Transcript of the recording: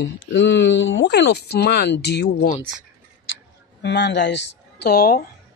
What kind of man do you want? Man that is tall.